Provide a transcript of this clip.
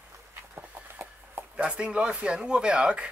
Das Ding läuft wie ein Uhrwerk.